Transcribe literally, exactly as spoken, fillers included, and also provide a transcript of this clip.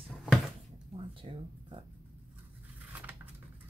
I want to, but.